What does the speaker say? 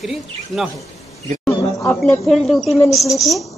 बिक्री न हो। अपने फील्ड ड्यूटी में निकली थी।